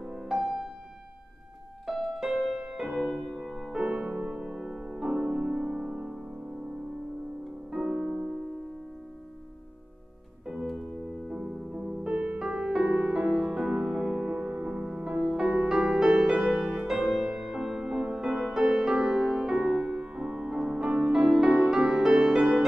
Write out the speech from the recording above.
(no speech)